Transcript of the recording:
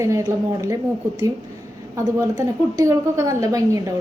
ആയിട്ടുള്ള മോഡല് മൂക്കുത്തിയും അതുപോലെ തന്നെ കുട്ടികൾക്കൊക്കെ നല്ല ഭംഗിയുണ്ടാവും.